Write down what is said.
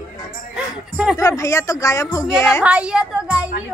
तुम्हारा भैया तो गायब हो गया है। भैया तो गायब।